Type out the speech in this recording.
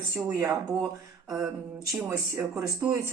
Працює або чимось користується.